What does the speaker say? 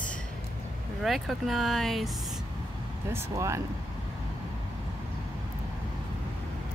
Recognize this one.